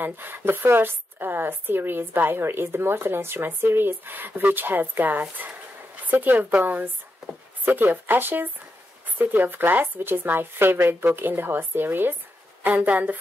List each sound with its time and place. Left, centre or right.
0.0 s speech: right